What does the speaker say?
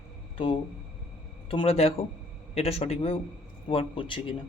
তো তোমরা দেখো এটা সঠিকভাবে ওয়ার্ক করছে কিনা।